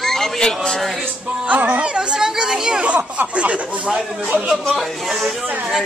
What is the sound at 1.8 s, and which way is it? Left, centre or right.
Speech, centre.